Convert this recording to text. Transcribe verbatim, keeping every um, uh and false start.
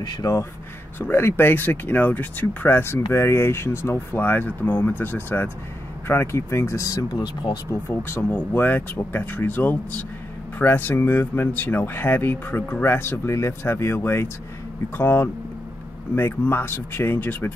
Finish it off. So really basic, you know, just two pressing variations, no flies at the moment, as I said. Trying to keep things as simple as possible, focus on what works, what gets results. Pressing movements, you know, heavy, progressively lift heavier weight. You can't make massive changes with